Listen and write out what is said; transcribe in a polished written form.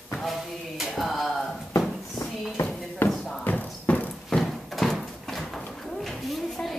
Of the sea in different styles.